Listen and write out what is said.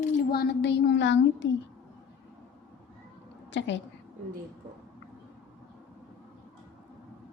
Liwanag na yung langit eh. Sakit. Hindi po.